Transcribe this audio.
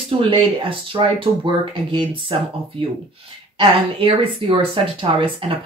Two lady has tried to work against some of you. And Aries, Leo, Sagittarius, and a